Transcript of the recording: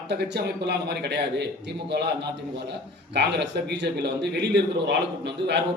மற்ற கட்சி அமைப்பெல்லாம் அந்த மாதிரி கிடையாது. திமுகல, அதிமுகல, காங்கிரஸ்ல, பிஜேபியில் வந்து வெளியில இருக்கிற ஒரு ஆளு கூட்டிட்டு வந்து வேற ஒரு